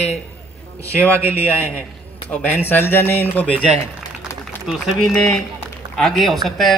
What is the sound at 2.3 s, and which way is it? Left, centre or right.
A man's voice, left.